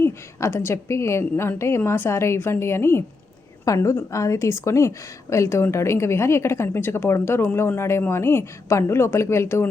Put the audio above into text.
అతను చెప్పి అంటే మా సారే ఇవ్వండి అని పండు అది తీసుకొని వెళ్తూ ఉంటాడు. ఇంకా విహారీ ఎక్కడ కనిపించకపోవడంతో రూమ్లో ఉన్నాడేమో అని పండు లోపలికి వెళ్తూ.